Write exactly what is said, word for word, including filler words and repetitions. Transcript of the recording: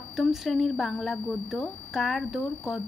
সপ্তম শ্রেণীর বাংলা গদ্য কার দৌড় কত।